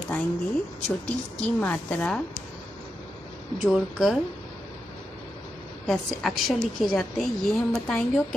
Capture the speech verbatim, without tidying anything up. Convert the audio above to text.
बताएंगे छोटी की मात्रा जोड़कर कैसे अक्षर लिखे जाते हैं ये हम बताएंगे और।